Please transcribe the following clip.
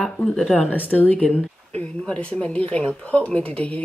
Ud af døren afsted igen. Nu har det simpelthen lige ringet på midt i det hele.